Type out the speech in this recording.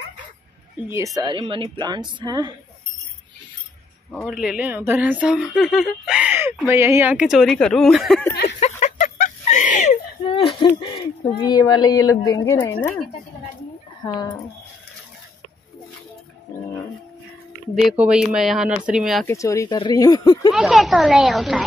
ये सारे money plants हैं, और ले लें उधर है सब। मैं यहीं आके चोरी करूँ क्योंकि ये वाले ये लोग देंगे नहीं ना। हाँ, देखो भाई, मैं यहाँ नर्सरी में आके चोरी कर रही हूँ। ऐसे तो नहीं होता है।